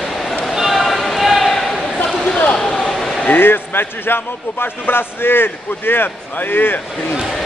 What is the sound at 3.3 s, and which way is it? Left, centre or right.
A man's voice, left.